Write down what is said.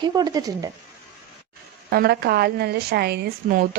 കൊടുത്തിട്ടുണ്ട്. നമ്മുടെ കാല് നല്ല ഷൈനി സ്മൂത്തും.